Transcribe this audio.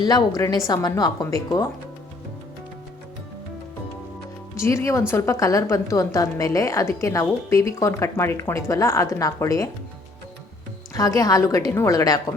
ಎಲ್ಲ ಒಗ್ಗರಣೆ ಸಾಮಾನು ಹಾಕ್ಕೊಬೇಕು. ಜೀರಿಗೆ ಒಂದು ಸ್ವಲ್ಪ ಕಲರ್ ಬಂತು ಅಂತ ಅಂದಮೇಲೆ ಅದಕ್ಕೆ ನಾವು baby corn cut ಮಾಡಿ ಇಟ್ಕೊಂಡಿದ್ವಲ್ಲ, ಅದನ್ನು ಹಾಕ್ಕೊಳ್ಳಿ. ಹಾಗೆ ಆಲೂಗಡ್ಡೆನೂ ಒಳಗಡೆ.